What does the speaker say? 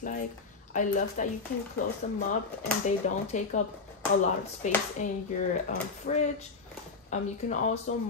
Like, I love that you can close them up and they don't take up a lot of space in your fridge. You can also